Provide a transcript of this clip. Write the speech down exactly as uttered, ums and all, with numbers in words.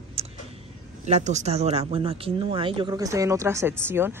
La tostadora. Bueno, aquí no hay. Yo creo que estoy en otra sección.